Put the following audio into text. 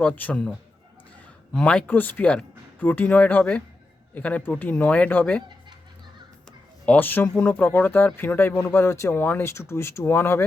প্রচ্ছন্ন। মাইক্রোস্ফিয়ার প্রোটিনয়েড হবে, এখানে প্রোটিনয়েড হবে। অসম্পূর্ণ প্রকটতার ফিনোটাইপ অনুপাত হচ্ছে 1:2:1 হবে।